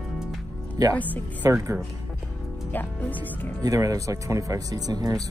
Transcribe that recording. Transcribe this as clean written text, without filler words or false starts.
Yeah, Or six. Third group. Yeah, it was just scary. Either way, there's like 25 seats in here, so.